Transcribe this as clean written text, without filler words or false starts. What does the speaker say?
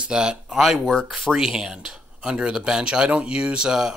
That I work freehand under the bench. I don't use a